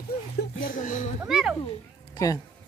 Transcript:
Pierdo, no lo has visto. ¿Qué?